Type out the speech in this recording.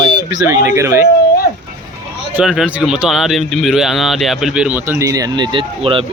చూపిస్తాను మీకు దగ్గర పోయి. చూడండి ఫ్రెండ్స్, ఇక్కడ మొత్తం అనార్ ఏమి దింపారు, అనార్ యాపిల్ పేరు మొత్తం దీని అన్ని అయితే కూడా.